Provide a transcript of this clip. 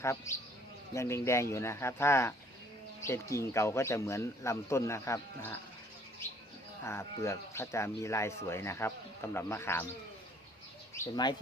ครับ ยังแดงๆอยู่นะครับ ถ้า เป็นกิ่งเก่าก็จะเหมือนลำต้นนะครับนะฮะ เปลือกเขาจะมีลายสวยนะครับสำหรับมะขาม เป็นไม้